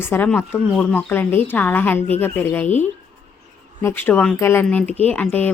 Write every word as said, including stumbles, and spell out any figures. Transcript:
సరే, మొత్తం మూడు మొక్కలండి, చాలా హెల్తీగా పెరిగాయి. నెక్స్ట్ వంకాయలన్నింటికి అంటే.